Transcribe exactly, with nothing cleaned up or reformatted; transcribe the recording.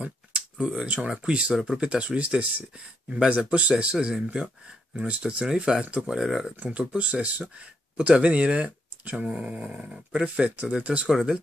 Diciamo, l'acquisto della proprietà sugli stessi in base al possesso, ad esempio, in una situazione di fatto, qual era appunto il possesso, poteva avvenire, diciamo, per effetto del trascorrere del